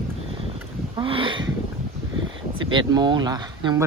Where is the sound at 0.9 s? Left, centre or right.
Centre.